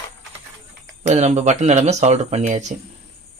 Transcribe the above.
இப்போ இது நம்ம பட்டன் எல்லாமே சால்டர் பண்ணியாச்சு.